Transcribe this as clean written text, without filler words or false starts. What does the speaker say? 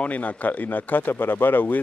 Inakata barabara.